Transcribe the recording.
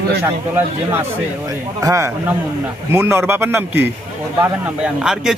শাকতলার যে মারছে ওরে, হ্যাঁ। ওর নাম মুন্না। মুন্না, ওর বাবার নাম কি? ওর বাবার নাম ভাই আমি আর কে?